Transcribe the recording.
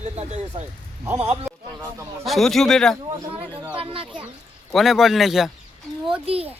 लेना चाहिए साहब, हम आप શું થયું બેટા? કોને પાડી નાખ્યા? મોદી.